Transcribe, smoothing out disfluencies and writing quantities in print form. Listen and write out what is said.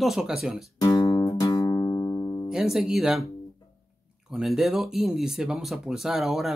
Dos ocasiones. Enseguida, con el dedo índice vamos a pulsar ahora.